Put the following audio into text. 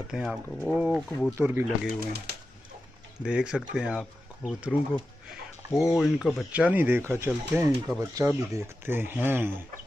हैं आपको। वो कबूतर भी लगे हुए हैं, देख सकते हैं आप कबूतरों को। वो इनका बच्चा नहीं देखा, चलते हैं इनका बच्चा भी देखते हैं।